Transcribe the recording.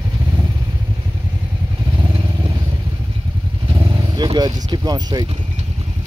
You're good. Just keep going straight.